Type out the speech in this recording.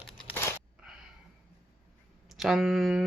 짠!